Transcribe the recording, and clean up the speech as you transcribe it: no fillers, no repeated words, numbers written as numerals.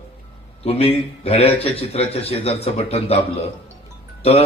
तुम्ही घड्याळाच्या चित्राच्या शेजारचं बटन दाबलं तर.